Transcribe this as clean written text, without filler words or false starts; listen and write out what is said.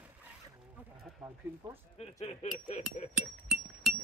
So I hook my pin first.